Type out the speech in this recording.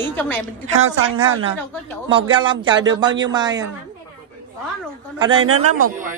Trong này mình Hao xăng ha anh hả? 1 gallon chạy được bao nhiêu mile anh? Có luôn, có. Ở đây nó nói một.